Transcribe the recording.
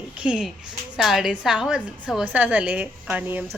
की 6:30 6:15 झाले आणि आमचं.